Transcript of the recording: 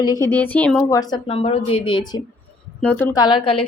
লিখে দিয়েছি এবং হোয়াটসঅ্যাপ নাম্বারও দিয়ে দিয়েছি। নতুন কালার কালেকশন।